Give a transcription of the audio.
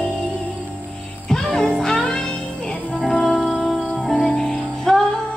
'Cause I'm in the mood for.